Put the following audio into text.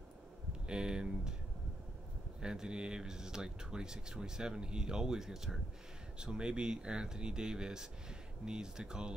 And Anthony Davis is like 26, 27. He always gets hurt. So maybe Anthony Davis needs to call